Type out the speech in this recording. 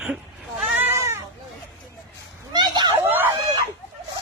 ไม่อยาก